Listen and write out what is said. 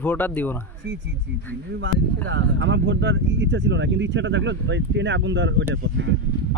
Vote আর দিব না। আমার ভোট দেওয়ার ইচ্ছা ছিল না, কিন্তু ইচ্ছাটা জাগলো ওই ট্রেনে আগুন দেওয়ার ওইটার পর থেকে।